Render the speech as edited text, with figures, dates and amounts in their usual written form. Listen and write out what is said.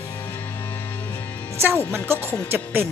เจ้ามันก็คงจะเป็น